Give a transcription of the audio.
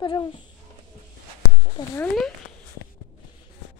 Perdona.